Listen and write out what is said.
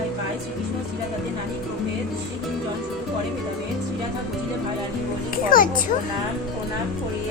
পায়। শ্রীকৃষ্ণ শ্রীরাধাতে নাহি প্রভেদ, বুদ্ধিহীন জন শুধু করে ভেদাভেদ। শ্রীরাধা বুঝিলে ভাই বলি কি করছো? প্রণাম প্রণাম করিয়া।